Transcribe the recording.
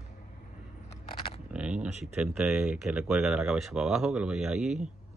Asistente que le cuelga de la cabeza para abajo, que lo veis ahí.